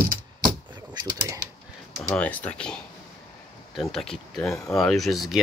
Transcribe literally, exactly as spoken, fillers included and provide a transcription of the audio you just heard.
Jakąś tutaj. Aha, jest taki. Ten taki, ten, o, ale już jest zgięty.